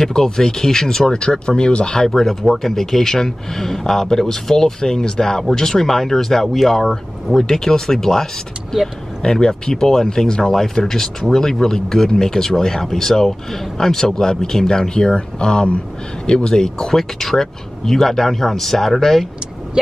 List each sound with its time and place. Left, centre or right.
0.1 s speech: centre
1.1 s speech: left
1.9 s speech: centre
2.1 s speech: centre
7.3 s speech: centre
9.2 s speech: left
15.1 s speech: left
16.9 s speech: centre